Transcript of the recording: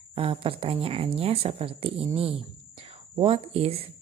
Pertanyaannya seperti ini. What is